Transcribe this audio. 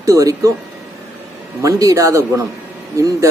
வரைக்கும் மண்டியிடாத குணம். இந்த